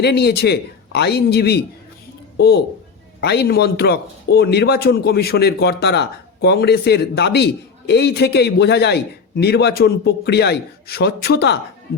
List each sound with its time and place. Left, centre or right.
0.0 s a man's voice: left
3.2 s a man's voice: left